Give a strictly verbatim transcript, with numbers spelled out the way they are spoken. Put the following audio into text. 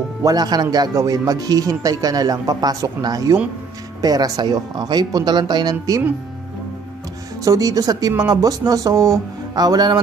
Wala ka nang gagawin, maghihintay ka na lang, papasok na yung pera sa'yo. Okay, punta lang tayo ng team. So dito sa team mga boss, no, so uh, wala naman.